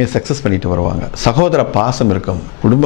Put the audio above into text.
Success பண்ணிட்டு வருவாங்க. சகோதர பாசம் இருக்கும். குடும்ப